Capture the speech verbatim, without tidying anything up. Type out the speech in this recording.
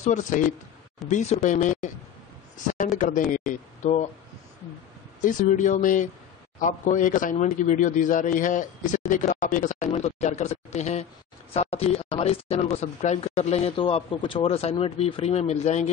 सहित बीस रुपए में सेंड कर देंगे। तो इस वीडियो में आपको एक असाइनमेंट की वीडियो दी जा रही है, इसे देखकर आप एक असाइनमेंट तो तैयार कर सकते हैं। साथ ही हमारे इस चैनल को सब्सक्राइब कर लेंगे तो आपको कुछ और असाइनमेंट भी फ्री में मिल जाएंगे।